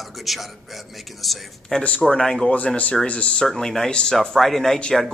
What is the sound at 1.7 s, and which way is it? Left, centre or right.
Speech, centre.